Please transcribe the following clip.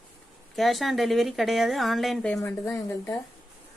Cash on delivery கிடையாது, online payment தான் எங்கள்கிட்ட.